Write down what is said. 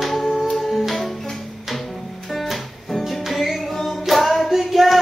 แค่เพียงโอกาสได้แก้